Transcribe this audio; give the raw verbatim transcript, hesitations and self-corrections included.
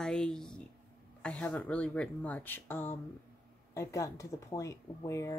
I, I haven't really written much. Um, I've gotten to the point where